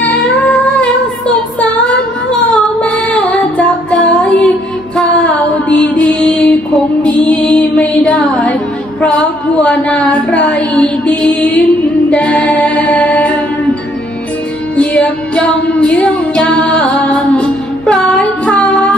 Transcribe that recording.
วสงสารพ่อแม่จับใจ ข้าวดีๆคงมีไม่ได้ เพราะทั่วนาไรดินแดง เหยียบย่องเยื้องยางปลายทา